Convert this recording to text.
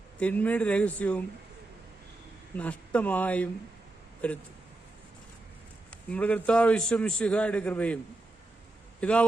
തിന്മയുടെ രഹസ്യവും നഷ്ടമായും വരുത്തും. നമ്മുടെ കർത്താവ് ഈശോ മിശിഹായുടെ കൃപയും പിതാവ്.